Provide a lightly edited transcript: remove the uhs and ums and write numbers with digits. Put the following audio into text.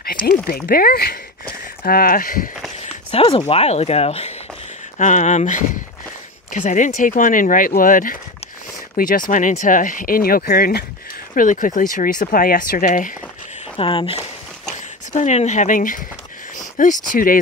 I think Big Bear? So that was a while ago. Because I didn't take one in Wrightwood. We just went into Inyokern really quickly to resupply yesterday. So planning on having at least 2 days.